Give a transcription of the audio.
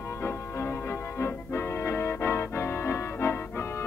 (no speech)